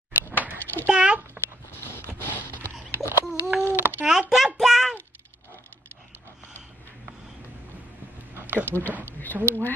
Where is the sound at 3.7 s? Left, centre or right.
Right.